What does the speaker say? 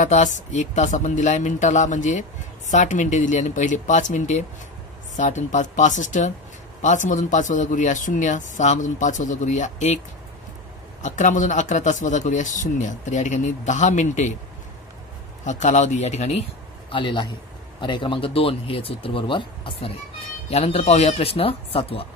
तास, एक तास आपण दिलाय मिनिटाला, म्हणजे 60 मिनिटे दिली आणि पहिले 5 मिनिटे, 60 आणि 5 65, 5 मधून 5 वजा करूया 0, 6 मधून 5 वजा करूया 1, 11 मधून 11 तास वजा करूया 0, तर या ठिकाणी 10 मिनिटे हा कालावधी या ठिकाणी आलेला आहे. पर्याय क्रमांक 2 हे याचं उत्तर बरोबर असणार आहे. यानंतर पाहूया प्रश्न सातवा.